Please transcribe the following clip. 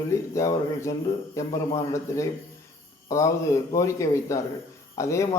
சொல்லி தேவர்கள் சென்று எம்பெருமானிடத்திலே அதாவது கோரிக்கை வைத்தார்கள். அதே.